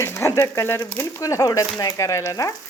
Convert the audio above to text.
आता कलर बिलकुल आवडत नाही करायला ना.